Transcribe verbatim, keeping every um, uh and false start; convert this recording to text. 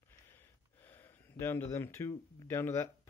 Down to them two, down to that